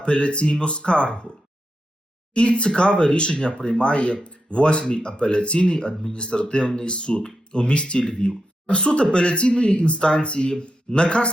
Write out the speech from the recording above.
Апеляційну скаргу. І цікаве рішення приймає 8-й апеляційний адміністративний суд у місті Львів. Суд апеляційної інстанції наказ.